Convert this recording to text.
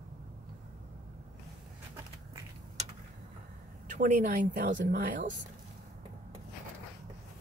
29,000 miles.